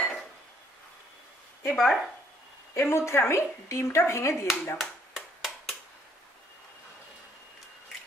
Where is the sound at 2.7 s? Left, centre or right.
Left.